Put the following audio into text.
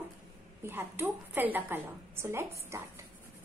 We have to fill the color. So let's start.